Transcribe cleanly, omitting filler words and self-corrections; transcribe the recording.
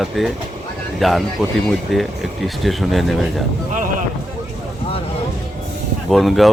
যান, পথিমধ্যে একটি স্টেশনে নেমে যান। বনগাঁও।